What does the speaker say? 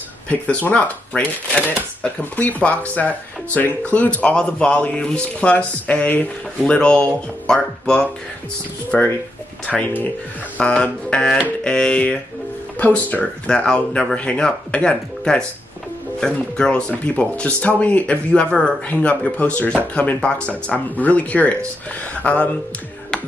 Pick this one up, right? And it's a complete box set, so it includes all the volumes plus a little art book. It's very tiny, and a poster that I'll never hang up. Again, guys and girls and people, just tell me if you ever hang up your posters that come in box sets. I'm really curious.